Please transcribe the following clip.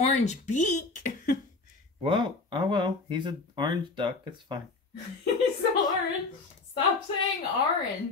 Orange beak. Well, oh well, he's an orange duck. It's fine. He's orange. Stop saying orange.